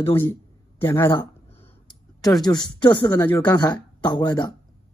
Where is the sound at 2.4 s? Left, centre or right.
Centre.